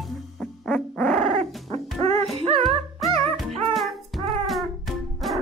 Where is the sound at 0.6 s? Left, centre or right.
Centre.